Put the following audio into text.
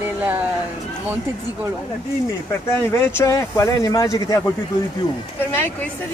Del Monte Zigolon. Dimmi, per te invece qual è l'immagine che ti ha colpito di più? Per me è questa.